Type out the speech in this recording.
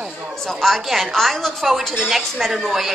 So again, I look forward to the next Metanoia.